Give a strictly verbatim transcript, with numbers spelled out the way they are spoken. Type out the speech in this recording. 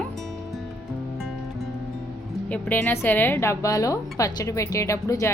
ఎప్పుడైనా సరే డబ్బాలో పచ్చడి పెట్టేటప్పుడు.